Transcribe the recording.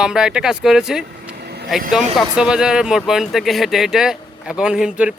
আমরা একটা কাজ করেছি, একদম কক্সবাজারের মোড় পয়েন্ট থেকে হেঁটে হেঁটে এখন হিমছড়ি।